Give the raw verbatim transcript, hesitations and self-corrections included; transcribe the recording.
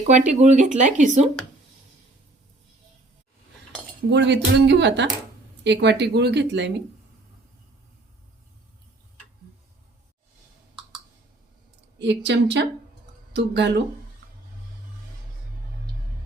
एक वाटी गूळ घेतलाय खिसून. गूळ वितळून घेऊ आता. एक वाटी गूळ घेतलाय मी. एक चमचा तूप घालू.